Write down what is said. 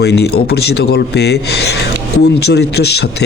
হয়নি। অপরিচিত গল্পে কোন চরিত্রের সাথে?